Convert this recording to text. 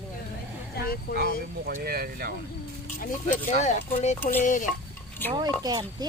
โคเลโคเล เอาไปหมกไว้ที่แล้ว อันนี้เผ็ดเด้อโคเลโคเลเนี่ย บ่ไอ้แก้มติ